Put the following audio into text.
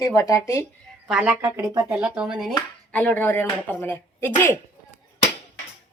ಬಟಾಟಿ, ಪಾಲಕ, ಕಡಿಪತ್ತೆ ಎಲ್ಲ ತೊಗೊಂಬಂದಿನಿ. ಅಲ್ಲಿ ನೋಡ್ರಿ, ಅವ್ರು ಏನು ಮಾಡ್ತಾರೆ ಮನೆ. ಇಜ್ಜಿ.